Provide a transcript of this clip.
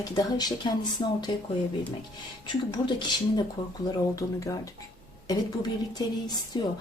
Daha işte kendisini ortaya koyabilmek. Çünkü burada kişinin de korkuları olduğunu gördük. Evet, bu birlikteliği istiyor.